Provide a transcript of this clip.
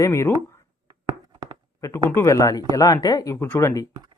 మీరు పెట్టుకుంటూ వెళ్ళాలి. ఎలా అంటే ఇప్పుడు చూడండి.